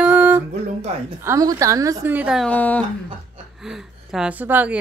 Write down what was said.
단걸 놓은 거 아니다. 아무것도 안 넣습니다요. 자, 수박이.